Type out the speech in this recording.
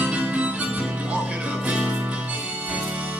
Walk it up.